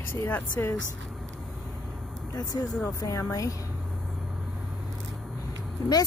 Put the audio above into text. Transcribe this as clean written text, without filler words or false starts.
See, that's his little family. You miss.